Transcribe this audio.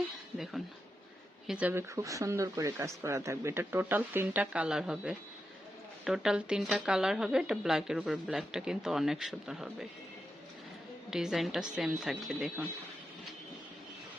দেখুন, হিজাবে খুব সুন্দর করে কাজ করা থাকবে। এটা টোটাল তিনটা কালার হবে, টোটাল তিনটা কালার হবে। এটা ব্ল্যাকের উপর, ব্ল্যাকটা কিন্তু অনেক সুন্দর হবে। ডিজাইনটা সেম থাকবে, দেখুন।